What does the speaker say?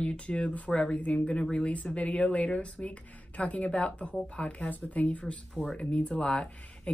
YouTube, for everything. I'm going to release a video later this week talking about the whole podcast, but thank you for support. It means a lot.